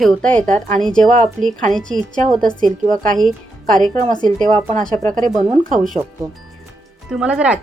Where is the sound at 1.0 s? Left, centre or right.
Right.